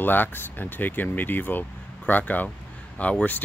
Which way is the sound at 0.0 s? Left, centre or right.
Left.